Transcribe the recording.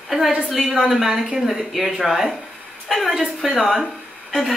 And then I just leave it on the mannequin, let it air dry, and then I just put it on, and